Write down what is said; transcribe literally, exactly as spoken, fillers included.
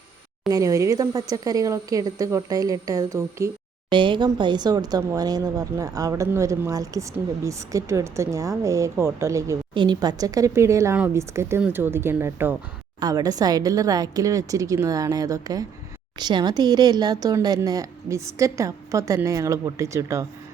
അങ്ങനെ ഒരുവിധം പച്ചക്കറികളൊക്കെ എടുത്ത് കൊട്ടയിലിട്ട് അത് തൂക്കി. വേഗം പൈസ കൊടുത്ത മോനെ എന്ന് പറഞ്ഞ് അവിടെ നിന്ന് ഒരു മാൽക്കിസ്റ്റിന്റെ ബിസ്ക്കറ്റും എടുത്ത് ഞാൻ വേഗം ഓട്ടോയിലേക്ക് പോയി. ഇനി പച്ചക്കറി പീടികയിലാണോ ബിസ്ക്കറ്റ് എന്ന് ചോദിക്കണ്ട കേട്ടോ. അവിടെ സൈഡിൽ റാക്കിൽ വെച്ചിരിക്കുന്നതാണ് അതൊക്കെ. ക്ഷമ തീരെ ഇല്ലാത്തതുകൊണ്ട് തന്നെ ബിസ്ക്കറ്റ് അപ്പം തന്നെ ഞങ്ങൾ പൊട്ടിച്ചു കേട്ടോ.